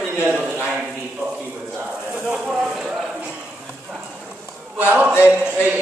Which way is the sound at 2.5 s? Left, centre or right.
Centre.